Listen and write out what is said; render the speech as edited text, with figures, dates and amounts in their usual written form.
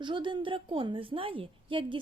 Жоден дракон не знає, як